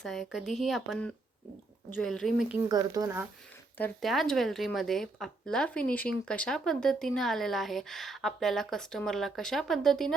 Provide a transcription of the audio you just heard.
आहे. कधीही आपण ज्वेलरी मेकिंग करतो ना, तर त्या ज्वेलरीमध्ये आपला फिनिशिंग कशा पद्धतीनं आलेला आहे, आपल्याला कस्टमरला कशा पद्धतीनं.